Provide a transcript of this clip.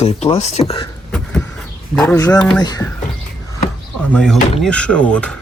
Цей пластик дороженний, а найголовніше от.